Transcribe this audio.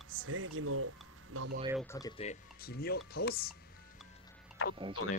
正義の名前をかけて君を倒す。ちょっとね。